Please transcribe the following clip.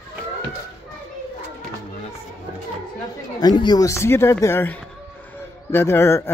And you will see that there are